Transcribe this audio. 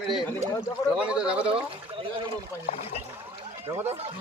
দেখো তো, দেখো তো। দেখো তো।